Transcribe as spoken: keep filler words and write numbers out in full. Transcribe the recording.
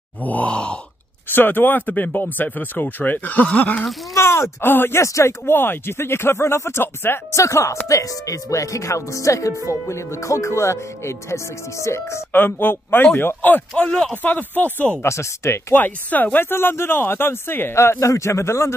Whoa. Sir, do I have to be in bottom set for the school trip? Mud! Oh, yes, Jake, why? Do you think you're clever enough for top set? So, class, this is where King Harold the Second fought William the Conqueror in ten sixty-six. Um, well, maybe I... Oh, oh, oh, look, I found a fossil! That's a stick. Wait, sir, where's the London Eye? I don't see it. Uh, no, Gemma, the London